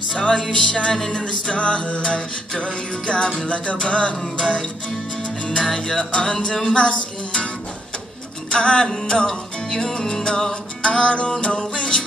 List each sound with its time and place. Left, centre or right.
0.2 s music: left
3.4 s music: left
5.5 s music: left
8.5 s music: left
8.8 s music: centre; by 12.0 s left